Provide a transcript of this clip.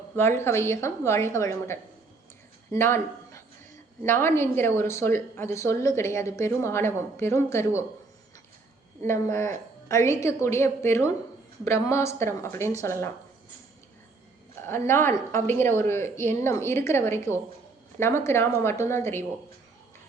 வாழ்க வையகம், வாழ்க வளமுடன். நான் நான் என்கிற ஒரு சொல், அது சொல்லு கிடையாது, பெரும் ஆணவம், பெரும் கருவம், நம்ம அழிக்கக்கூடிய பெரும் பிரம்மாஸ்திரம் அப்படின்னு சொல்லலாம். நான் அப்படிங்கிற ஒரு எண்ணம் இருக்கிற வரைக்கும் நமக்கு நாம மட்டும்தான் தெரிவோம்.